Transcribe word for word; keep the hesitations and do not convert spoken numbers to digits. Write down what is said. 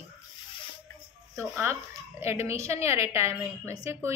तो आप एडमिशन या रिटायरमेंट में से कोई।